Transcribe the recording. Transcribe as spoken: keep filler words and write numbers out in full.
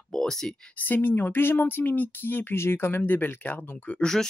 Bon, c'est, c'est mignon. Et puis j'ai mon petit Mimiki, et puis j'ai eu quand même des belles cartes, donc je